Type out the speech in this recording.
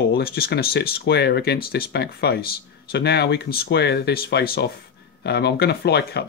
It's just going to sit square against this back face. So now we can square this face off. I'm going to fly cut